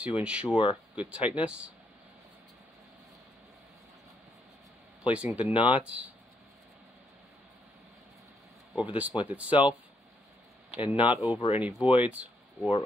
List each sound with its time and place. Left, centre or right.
0.0 s speech: centre
5.0 s speech: centre
8.7 s speech: centre